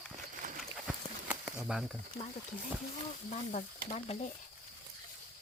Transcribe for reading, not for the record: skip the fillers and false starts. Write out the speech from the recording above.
เอาบานกัน บ้านก็กินได้อยู่บ้านบ่เละ